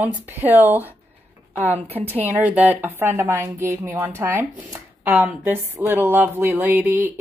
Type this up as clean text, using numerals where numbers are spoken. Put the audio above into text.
Pill container that a friend of mine gave me one time. This little lovely lady.